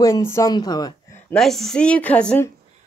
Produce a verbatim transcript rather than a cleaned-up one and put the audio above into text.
Sunflower. Nice to see you, cousin.